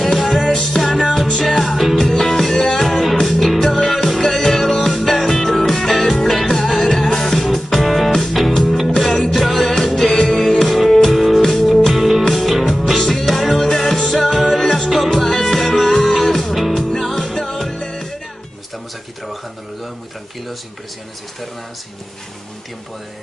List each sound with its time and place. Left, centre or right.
0.7 s music: centre
10.1 s music: centre
10.4 s music: centre